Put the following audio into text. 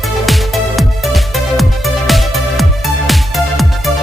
(no speech)